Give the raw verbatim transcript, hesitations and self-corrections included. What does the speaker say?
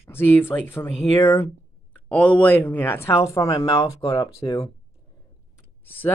See, if, like from here, all the way from here, that's how far my mouth got up to. So.